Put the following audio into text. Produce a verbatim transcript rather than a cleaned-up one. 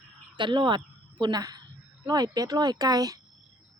ตลอดพุ่นน่ะ ร้อยเป็ดร้อยไก่